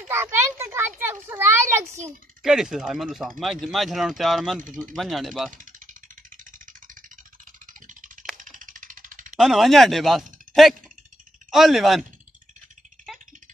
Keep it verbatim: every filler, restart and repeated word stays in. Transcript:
Paint खाचा सजा लगसी। केड़ी सजा है मनु सा? मैं मैं झलण तैयार, मन वंजण दे बस। अन वंजण दे बस। एक ओनली वन।